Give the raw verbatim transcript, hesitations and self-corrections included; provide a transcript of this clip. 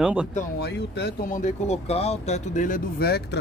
Então, aí o teto eu mandei colocar, o teto dele é do Vectra.